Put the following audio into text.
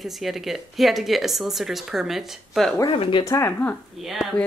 Because he had to get a solicitor's permit. But we're having a good time, huh? Yeah. We